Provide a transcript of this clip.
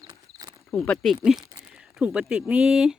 ถุงพลาสติกนี่ ถุงพลาสติกนี่